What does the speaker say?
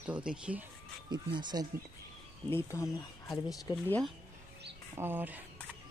तो देखिए इतना सा लीफ हम हार्वेस्ट कर लिया। और।